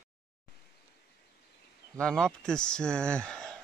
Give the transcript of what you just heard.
La noapte se